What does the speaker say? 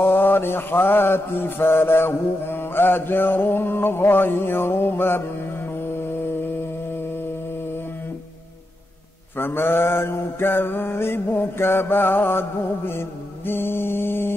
الصَّالِحَاتِ فَلَهُمْ أَجْرٌ غَيْرُ مَمْنُونٍ. فَمَا يُكَذِّبُكَ بَعْدُ بِالدِّينِ.